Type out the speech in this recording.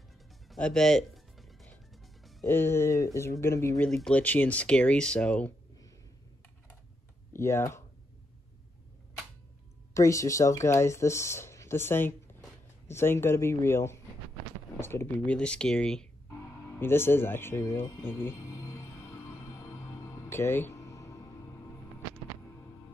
I bet is gonna be really glitchy and scary, so yeah. Brace yourself, guys. This ain't gonna be real. It's gonna be really scary. I mean, this is actually real, maybe. Okay.